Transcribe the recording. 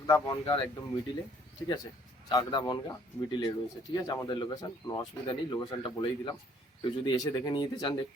চাকদা বনগাঁর একদম মিডিলে, ঠিক আছে? চাকদা বনগাঁ মিডিলে রয়েছে, ঠিক আছে? আমাদের লোকেশন, কোনো অসুবিধা নেই, লোকেশনটা বলেই দিলাম। কেউ যদি এসে দেখে নিয়ে যেতে চান।